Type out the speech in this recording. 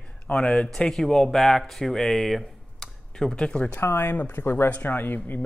I want to take you all back to a particular time, a particular restaurant. You